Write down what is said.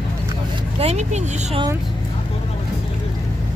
Daj mi 50.